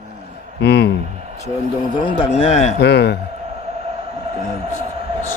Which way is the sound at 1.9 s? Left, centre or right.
Left.